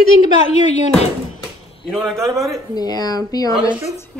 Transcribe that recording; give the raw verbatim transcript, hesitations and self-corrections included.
You think about your unit? You know what I thought about it? Yeah, be honest. Honest truth?